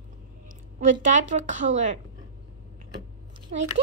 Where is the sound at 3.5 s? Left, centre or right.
Right.